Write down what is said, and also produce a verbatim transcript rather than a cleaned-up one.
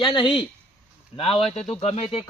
નહીં. ના હોય તો તું ગમે તે.